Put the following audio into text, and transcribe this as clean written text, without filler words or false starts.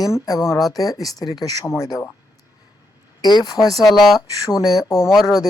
এবং রাতে স্ত্রীকে সময় দেওয়া। এই ফয়সালা শুনে ওমর।